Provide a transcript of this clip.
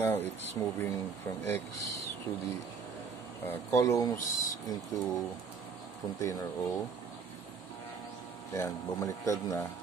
Now it's moving from X to the columns into container O. Yan, bumaliktad na.